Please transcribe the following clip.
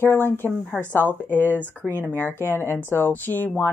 Caroline Kim herself is Korean American, and so she wanted